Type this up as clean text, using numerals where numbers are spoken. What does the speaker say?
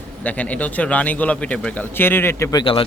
দেখেন এটা হচ্ছে রানী গোলাপি টাইপের colour, cherry red টাইপের কালার।